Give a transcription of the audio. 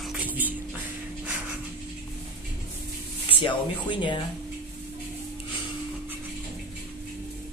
Привет. Xiaomi хуйня.